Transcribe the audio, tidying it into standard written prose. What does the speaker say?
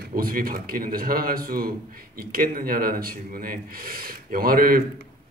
모습이 바뀌는데 사랑할 수 있겠느냐라는 질문에 영화를